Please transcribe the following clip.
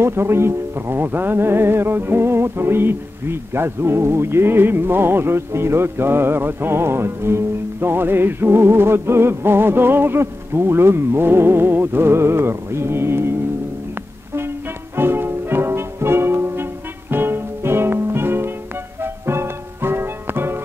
Rit, prends un air contrit, puis gazouille et mange si le cœur t'en dit. Dans les jours de vendange, tout le monde rit.